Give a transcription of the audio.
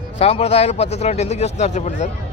సాంప్రదాయాలు పద్ధతులు అంటే ఎందుకు చేస్తున్నారు చెప్పండి సార్?